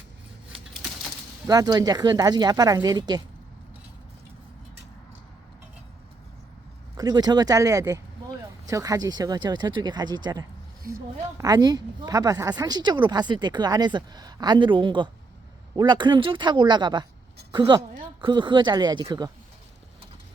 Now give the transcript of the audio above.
놔둬. 이제 그건 나중에 아빠랑 내릴게. 그리고 저거 잘라야 돼. 뭐요? 저 가지, 저쪽에 가지 있잖아. 이거요? 아니, 봐봐. 상식적으로 봤을 때 그 안에서 안으로 온 거. 그럼 쭉 타고 올라가 봐. 그거, 이거요? 그거 잘라야지, 그거.